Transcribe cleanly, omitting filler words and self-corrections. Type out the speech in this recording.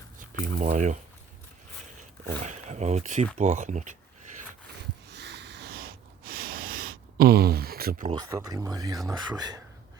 Спіймаю. Ой, а оці пахнуть. Це просто неймовірно щось.